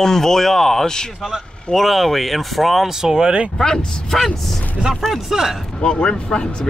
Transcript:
Bon voyage. Cheers, fella. What are we, in France already? France! France! Is that France there? Well, we're in France and we